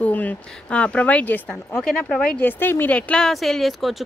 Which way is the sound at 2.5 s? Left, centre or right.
Left.